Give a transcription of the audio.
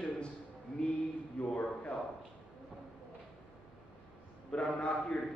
Need your help. But I'm not here to